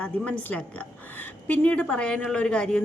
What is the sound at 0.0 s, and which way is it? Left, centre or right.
A woman's voice, centre.